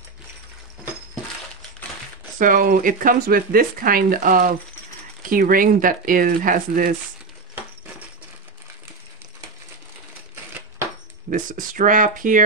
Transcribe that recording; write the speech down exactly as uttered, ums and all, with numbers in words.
So it comes with this kind of key ring that is has this this strap here.